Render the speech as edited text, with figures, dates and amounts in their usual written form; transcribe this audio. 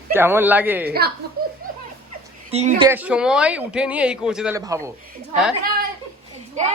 কেমন লাগে? 3টের সময় উঠে নিয়ে এই করছে, তাহলে ভাবো। হ্যাঁ।